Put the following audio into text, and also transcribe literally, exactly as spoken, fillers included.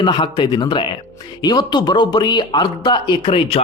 ಹಾಕ್ತಾ ಇದ್ದೀನಂದ್ರೆ, ಇವತ್ತು ಬರೋಬ್ಬರಿ ಅರ್ಧ ಎಕರೆ.